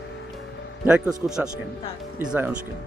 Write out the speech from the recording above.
Jajko z kurczaczkiem. Tak. I z zajączkiem.